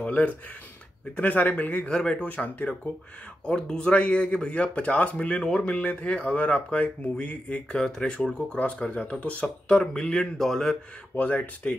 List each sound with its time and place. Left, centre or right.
0.0 s speech: left
3.4 s speech: centre
7.7 s speech: centre
8.4 s speech: left
9.7 s speech: centre
11.1 s speech: left